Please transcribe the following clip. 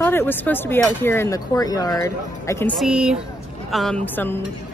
Thought it was supposed to be out here in the courtyard. I can see some